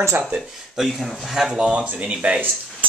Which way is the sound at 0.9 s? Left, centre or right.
Centre.